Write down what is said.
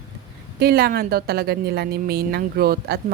Kailangan daw talaga nila ni Maine ng growth at